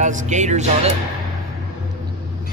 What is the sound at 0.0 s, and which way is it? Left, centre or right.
Speech, right.